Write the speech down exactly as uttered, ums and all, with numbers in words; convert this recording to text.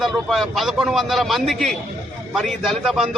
రూపాయలు పదకొండు వందల మందికి మరి ఈ దళిత బంధు.